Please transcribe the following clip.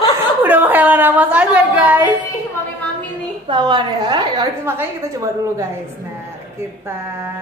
Udah menghela nafas aja guys. Mami-mami nih. Tawan ya. Ya, makanya kita coba dulu guys. Nah, kita.